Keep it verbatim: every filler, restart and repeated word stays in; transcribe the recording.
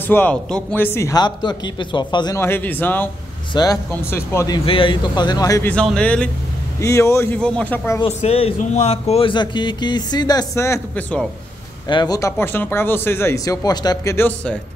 Pessoal, tô com esse Raptor aqui, pessoal, fazendo uma revisão, certo? Como vocês podem ver aí, tô fazendo uma revisão nele. E hoje vou mostrar pra vocês uma coisa aqui que, se der certo, pessoal, é, vou tá postando pra vocês aí. Se eu postar é porque deu certo.